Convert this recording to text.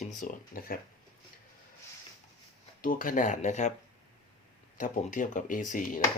ชิ้นส่วนนะครับ ตัวขนาดนะครับ ถ้าผมเทียบกับ A4 นะค